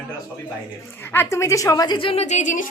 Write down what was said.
সবই বাইরের। আর তুমি যে সমাজের জন্য যেই জিনিস।